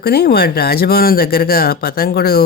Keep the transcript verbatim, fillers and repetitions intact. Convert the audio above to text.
కానీ వాడి రాజభవనం దగ్గరగా పతంగుడు.